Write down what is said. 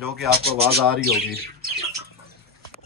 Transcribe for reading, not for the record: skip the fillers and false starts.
जो कि आपको आवाज़ आ रही होगी।